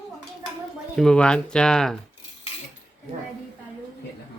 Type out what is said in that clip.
กินปลาหมึกบ่ กินหมูหวานจ้า สบายดีป่าลุง เผ็ดแล้ว